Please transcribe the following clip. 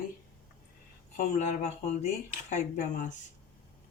কমলার বাকল দি ফাইবা মাছ।